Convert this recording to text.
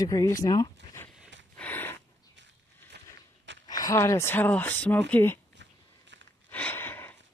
Degrees now. Hot as hell, smoky.